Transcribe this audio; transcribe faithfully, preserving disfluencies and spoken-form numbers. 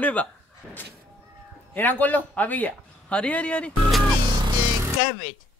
එපා. එහෙනම් කොල්ලෝ අපි ගියා. හරි හරි හරි.